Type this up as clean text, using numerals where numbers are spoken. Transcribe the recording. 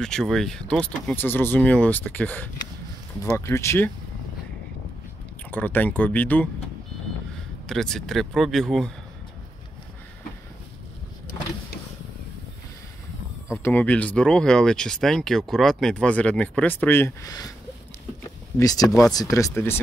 Ключовий доступ, ну це зрозуміло, ось таких два ключі. Коротенько обійду. 33 пробігу. Автомобіль з дороги, але чистенький, акуратний, два зарядних пристрої. 220, 380.